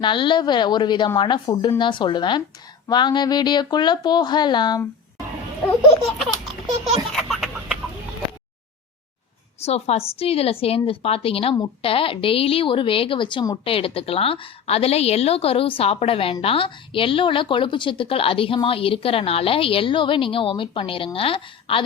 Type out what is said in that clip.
நல்ல ஒரு விதமான ஃபுட்டுன்னு தான் சொல்லுவேன். வாங்க வீடியோக்குள்ளே போகலாம். ஸோ ஃபஸ்ட்டு இதில் சேர்ந்து பார்த்தீங்கன்னா முட்டை. டெய்லி ஒரு வேக வச்ச முட்டை எடுத்துக்கலாம். அதில் எல்லோ கரு சாப்பிட வேண்டாம். எல்லோவில் கொழுப்பு சத்துக்கள் அதிகமாக இருக்கிறனால எல்லோவை நீங்கள் ஒமிட் பண்ணிடுங்க. அது.